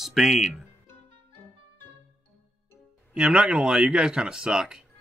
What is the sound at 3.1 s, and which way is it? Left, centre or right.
Speech, centre.